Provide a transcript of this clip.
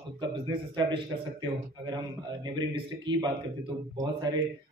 खुद का business establish कर सकते हो। अगर हम नेबरिंग डिस्ट्रिक्ट की ही बात करते हैं तो बहुत सारे